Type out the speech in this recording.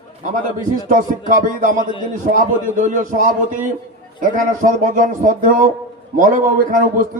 আমাদের বিশিষ্ট শিক্ষাবিদ, আমাদের যিনি সভাপতি, দলীয় সভাপতি, এখানে সর্বজন শ্রদ্ধেয় মলয়বাবু এখানে উপস্থিত।